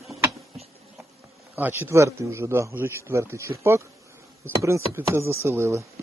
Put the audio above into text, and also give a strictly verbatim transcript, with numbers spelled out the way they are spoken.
А, четвертий вже, да, вже четвертий черпак. Ось, в принципі, це заселили.